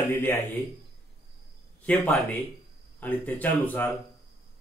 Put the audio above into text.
आलेली आहे हे पाहणे आणि त्याच्यानुसार.